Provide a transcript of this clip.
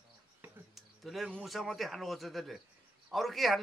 त्यसले मुसा मात्रै खानु खोज्छ, त्यसले अरू के खानु।